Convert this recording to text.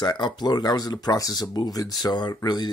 I uploaded. I was in the process of moving, so I really